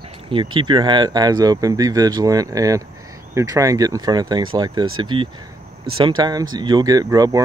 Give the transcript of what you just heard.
You keep your eyes open, be vigilant, and you try and get in front of things like this. If you sometimes you'll get grubworm.